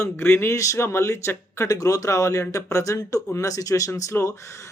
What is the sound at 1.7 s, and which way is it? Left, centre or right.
Speech, left.